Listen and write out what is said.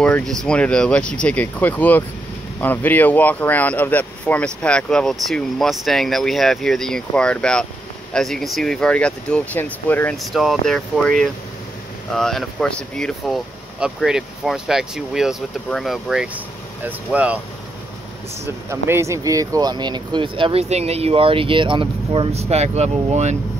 Just wanted to let you take a quick look on a video walk around of that Performance Pack Level 2 Mustang that we have here that you inquired about. As you can see, we've already got the dual chin splitter installed there for you. And of course, the beautiful upgraded Performance Pack 2 wheels with the Brembo brakes as well. This is an amazing vehicle. I mean, it includes everything that you already get on the Performance Pack Level 1.